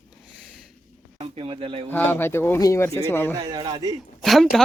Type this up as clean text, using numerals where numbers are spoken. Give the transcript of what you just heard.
Famous झालाय. हा, माहिती आहे, ओमी वर्सेस मामा. आधी. थांब थांब.